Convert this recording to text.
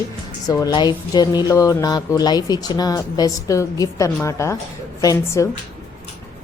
So life జర్నీలో నాకు life ఇచ్చిన బెస్ట్ గిఫ్ట్ అనమాట ఫ్రెండ్స్.